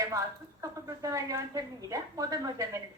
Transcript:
Temassız kapıda ödeme yöntemiyle modem ödemenizi.